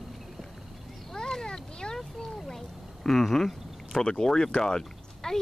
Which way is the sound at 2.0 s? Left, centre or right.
Centre.